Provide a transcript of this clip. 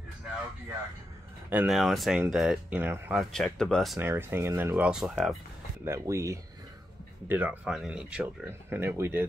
And now it's saying that, you know, I've checked the bus and everything, and then we also have that we did not find any children. And if we did,